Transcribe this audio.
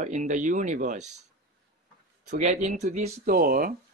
In the universe. To get into this door,